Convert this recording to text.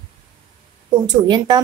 Cung chủ yên tâm.